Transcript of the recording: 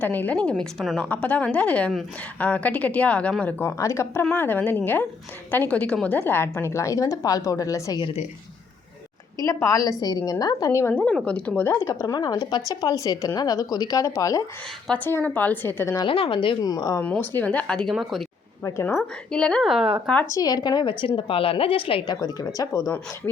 தண்ணியில் நீங்கள் மிக்ஸ் பண்ணணும். அப்போ தான் வந்து அது கட்டி கட்டியாக ஆகாமல் இருக்கும். அதுக்கப்புறமா அதை வந்து நீங்கள் தண்ணி கொதிக்கும் போது அதில் ஆட் பண்ணிக்கலாம். இது வந்து பால் பவுடரில் செய்கிறது. இல்லை பாலில் செய்கிறீங்கன்னா தண்ணி வந்து நம்ம கொதிக்கும் போது அதுக்கப்புறமா நான் வந்து பச்சை பால் சேர்த்துருந்தேன். அதாவது கொதிக்காத பால், பச்சையான பால் சேர்த்ததுனால நான் வந்து மோஸ்ட்லி வந்து அதிகமாக கொதிக்க வைக்கணும். இல்லைன்னா காய்ச்சி ஏற்கனவே வச்சுருந்த பாலாக இருந்தால் ஜஸ்ட் லைட்டாக கொதிக்க வச்சா போதும்.